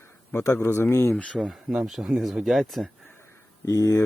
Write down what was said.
Бо так розуміємо, що нам ще вони згодяться. І